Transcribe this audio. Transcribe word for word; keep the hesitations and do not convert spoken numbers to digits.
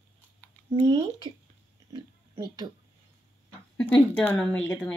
मीठ मिठू। दोनों मिलके तुम्हें।